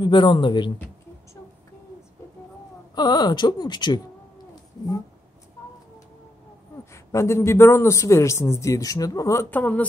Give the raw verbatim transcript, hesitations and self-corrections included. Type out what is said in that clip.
Biberonla verin. Küçük kız biberon. Aa, çok mu küçük? Ben dedim biberonla su verirsiniz diye düşünüyordum ama tamam, nasıl?